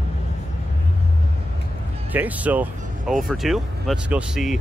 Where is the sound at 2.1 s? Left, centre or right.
Centre.